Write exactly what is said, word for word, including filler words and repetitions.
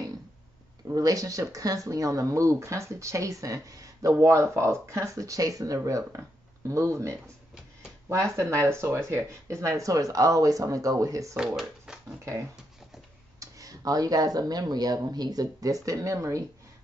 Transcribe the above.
Relationship constantly on the move, constantly chasing the waterfalls, constantly chasing the river. Movements. Why is the Knight of Swords here? This Knight of Swords is always on the go with his swords. Okay. All you guys are memory of him. He's a distant memory.